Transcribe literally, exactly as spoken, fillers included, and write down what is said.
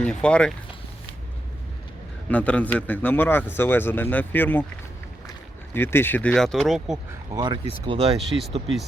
Фари на транзитних номерах, завезений на фірму дві тисячі дев'ятого року, вартість складає шість тисяч сто п'ятдесят.